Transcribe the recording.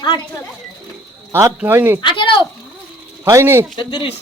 8 হয়নি। 18। হয়নি। 33।